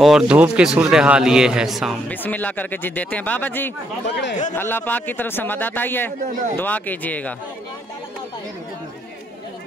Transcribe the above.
और धूप की सूरत हाल ये है सामने। बिस्मिल्लाह करके जी देते हैं बाबा जी, अल्लाह पाक की तरफ से मदद आई है, दुआ कीजिएगा।